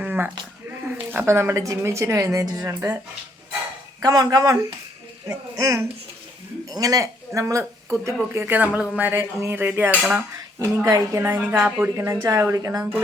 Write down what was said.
അപ്പം നമ്മുടെ ജിമ്മിച്ചിനും എഴുന്നേറ്റിട്ടുണ്ട്. Come on come on. ഇങ്ങനെ നമ്മൾ കുത്തിപ്പൊക്കിയൊക്കെ നമ്മൾ ഇവന്മാരെ ഇനി റെഡി ആക്കണം. ഇനി കഴിക്കണം, ഇനി കാപ്പ് കുടിക്കണം, ചായ കുടിക്കണം.